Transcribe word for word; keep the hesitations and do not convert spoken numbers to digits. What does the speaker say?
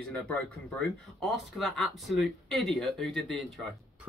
Using a broken broom. Ask that absolute idiot who did the intro.